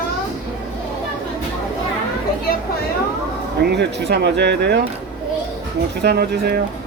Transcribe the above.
거기 아파요? 영세 주사 맞아야 돼요? 주사 넣어주세요.